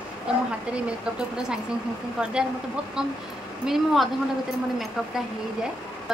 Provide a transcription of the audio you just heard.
ତ ମୋ ହାତରେ ମେକଅପ୍ଟା ପୁରା ସାଙ୍ଗେ ସାଙ୍ଗେ ସାଙ୍ଗେ ସାଙ୍ଗେ କରିଦିଏ। ଆଉ ମୋତେ ବହୁତ କମ୍, ମିନିମମ୍ ଅଧଘଣ୍ଟା ଭିତରେ ମୋର ମେକଅପ୍ଟା ହେଇଯାଏ।